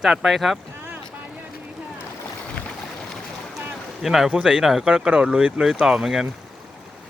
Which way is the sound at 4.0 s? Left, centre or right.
Centre.